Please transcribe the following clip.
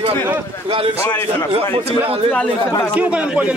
Rale l soti, rale l. Si ou konn.